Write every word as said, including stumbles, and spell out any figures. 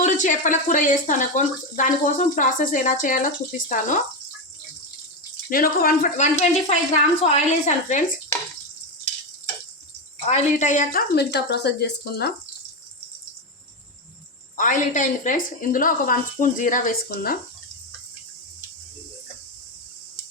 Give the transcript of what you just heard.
చేపల కూర చేస్తాను. దానికోసం ప్రాసెస్ ఎలా చేయాలో చూపిస్తాను. నేను ఒక one one twenty five grams oil వేసాను friends. Oil heat అయ్యాక మిగతా ప్రాసెస్ చేసుకుందాం. ఆయిల్ హీట్ అయింది ఫ్రెండ్స్. ఇందులో ఒక వన్ స్పూన్ జీరా వేసుకుందాం.